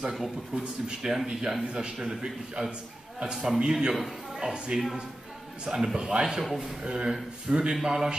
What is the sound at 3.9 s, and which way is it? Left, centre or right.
Speech, centre.